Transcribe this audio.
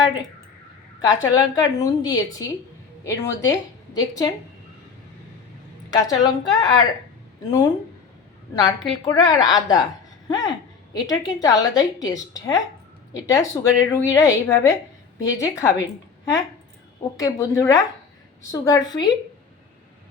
আর কাঁচা লঙ্কার নুন দিয়েছি এর মধ্যে, দেখছেন কাঁচা লঙ্কা আর নুন, নারকেল কোড়া আর আদা। হ্যাঁ, এটার কিন্তু আলাদাই টেস্ট। হ্যাঁ, এটা সুগারের রুগীরা এইভাবে ভেজে খাবেন। হ্যাঁ, ওকে বন্ধুরা, সুগার ফ্রি।